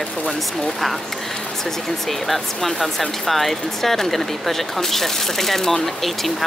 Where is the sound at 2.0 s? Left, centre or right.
Centre.